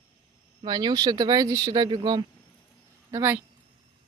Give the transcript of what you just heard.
Ванюша, давай иди сюда бегом. Давай.